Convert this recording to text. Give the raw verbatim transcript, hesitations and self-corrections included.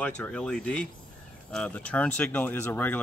Lights are L E D. Uh, the turn signal is a regular.